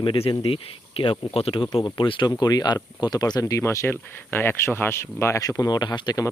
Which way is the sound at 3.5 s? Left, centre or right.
Left.